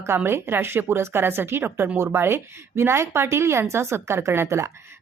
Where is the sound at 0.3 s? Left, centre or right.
Right.